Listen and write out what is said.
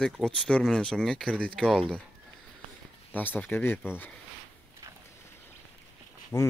34 million so'mga kreditga oldi. Dastavka bepul.